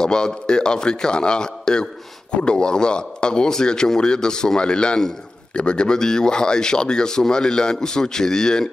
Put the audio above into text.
Labaad ee Afrikaan ah ee ku dhawaaqda aqoonsiga Jamhuuriyadda Somaliland. Gabagabadii, waxa ay shacbiga Somaliland u soo jeediyeen.